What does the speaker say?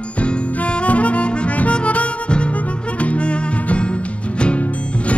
(no speech)